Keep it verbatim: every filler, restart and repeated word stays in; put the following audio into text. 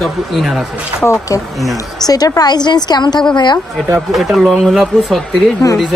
আপু ইনার আছে। ওকে, inner. So এটার প্রাইস রেঞ্জ কেমন থাকবে ভাইয়া? এটা আপু, এটা লং হলো আপু ছত্রিশ, বডি।